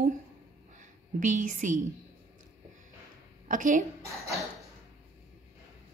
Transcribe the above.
BC. Okay.